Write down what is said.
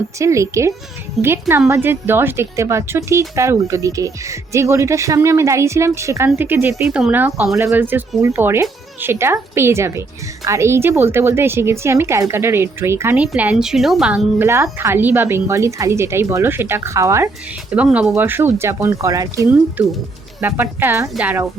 হচ্ছে লেকের gate number যে 10 দেখতে পাচ্ছ, ঠিক তার উল্টো দিকে। যে গলিটার সামনে আমি দাঁড়িয়েছিলাম সেখান থেকে যেতেই তোমরা কমলা গার্লসের স্কুল পড়ে সেটা পেয়ে যাবে। আর এই যে বলতে বলতে এসে গেছি আমি ক্যালকাটা রেট্রো। এখানেই প্ল্যান ছিল বাংলা থালি বা বেঙ্গলি থালি যেটাই বলো সেটা খাওয়ার এবং নববর্ষ উদযাপন করার। কিন্তু ব্যাপারটা দাঁড়াও।